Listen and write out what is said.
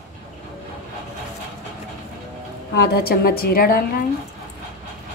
आधा चम्मच जीरा डाल रहे हैं।